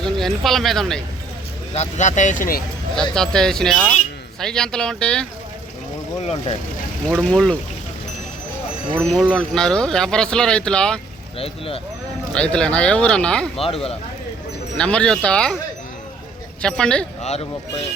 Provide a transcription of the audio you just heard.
ఎన్ని పళ్ళ మీద ఉన్నాయి? జత జత వేసినాయి. జత వేసినాయా? సైజ్ ఎంతలో ఉంటాయి? మూడు మూళ్ళు ఉంటాయి. మూడు మూళ్ళు, మూడు మూళ్ళు ఉంటున్నారు. వ్యాపారస్తులా, రైతులా? రైతులు. రైతులేనా? ఏ ఊరన్నా? మాడుగుల. నెంబర్ చెప్తావా? చెప్పండి. 630.